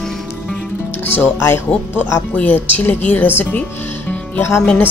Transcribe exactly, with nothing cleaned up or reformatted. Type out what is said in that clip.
So I hope आपको ये अच्छी लगी रेसिपी। यहाँ मैंने।